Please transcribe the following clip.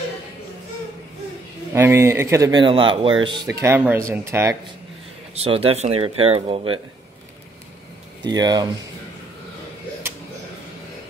I mean, it could have been a lot worse. The camera is intact, so definitely repairable, but the